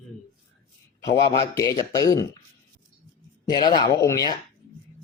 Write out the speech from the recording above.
เพราะว่าพระเก๊จะตื้น เนี่ยแล้วถามว่าองค์เนี้ย